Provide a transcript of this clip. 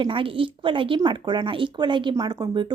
ಚೆನ್ನಾಗಿ ಈಕ್ವಲ್ ಆಗಿ ಮಾಡ್ಕೊಳ್ಳೋಣ. ಈಕ್ವಲ್ ಆಗಿ ಮಾಡ್ಕೊಂಡ್ಬಿಟ್ಟು.